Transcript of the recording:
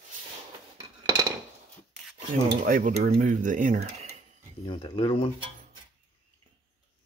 And I was able to remove the inner. You want that little one?